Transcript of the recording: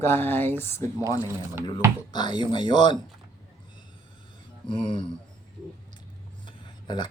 Guys, good morning. Magluluto tayo ngayon. Lalaki.